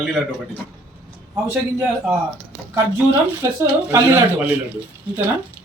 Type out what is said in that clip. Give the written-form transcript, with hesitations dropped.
పల్లి లడ్డు ఒకటి. అవిసె గింజ, ఖర్జూరం ప్లస్ పల్లి లడ్డు. పల్లి లడ్డు. అంతేనా?